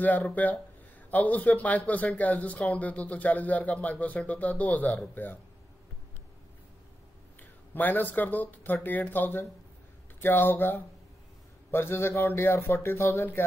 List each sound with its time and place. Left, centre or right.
0.0 s speech: left
7.3 s speech: left